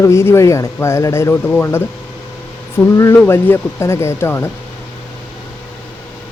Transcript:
വീതി വഴിയാണ് വയലടയിലോട്ട് പോകേണ്ടത്. ഫുള്ള് വലിയ കുത്തനെ കയറ്റമാണ്.